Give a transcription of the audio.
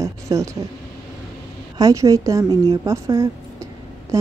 Filter. Hydrate them in your buffer.